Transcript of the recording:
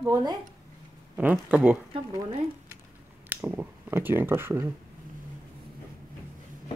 Acabou, né? Hã? Acabou. Acabou, né? Acabou. Aqui, encaixou já.